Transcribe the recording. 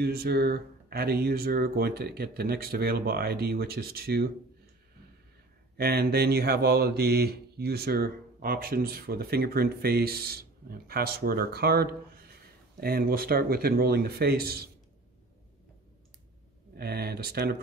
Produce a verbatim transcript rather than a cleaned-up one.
User, add a user, going to get the next available I D, which is two. And then you have all of the user options for the fingerprint, face, password, or card. And we'll start with enrolling the face and a standard.